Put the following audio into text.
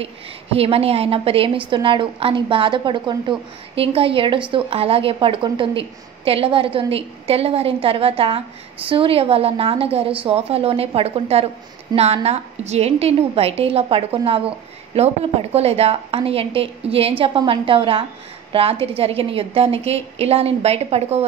హిమని ఆయన ప్రేమిస్తున్నాడు అని బాధపడుకుంటూ ఇంకా ఏడుస్తూ అలాగే పడుకుంటుంది. తెల్లవారుతుంది. తెల్లవారిన తర్వాత సూర్య వాళ్ళ నాన్నగారు సోఫాలోనే పడుకుంటారు. నాన్న, ఏంటి నువ్వు బయట ఇలా పడుకున్నావు, లోపల పడుకోలేదా అని అంటే, ఏం చెప్పమంటావురా, రాత్రి జరిగిన యుద్ధానికి ఇలా నేను బయట పడుకో.